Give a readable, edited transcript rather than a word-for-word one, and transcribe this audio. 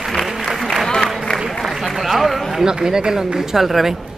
No, mira que lo han dicho al revés.